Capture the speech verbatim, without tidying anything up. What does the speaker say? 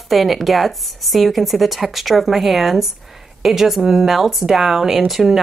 Thin it gets. See, you can see the texture of my hands. It just melts down into nothing.